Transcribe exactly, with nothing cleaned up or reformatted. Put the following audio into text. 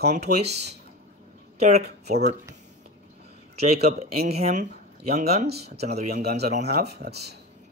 Comtois, Derek Forbort, Jacob Ingham, Young Guns. That's another Young Guns I don't have. That's